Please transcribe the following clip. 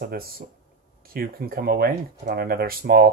So this cube can come away and put on another small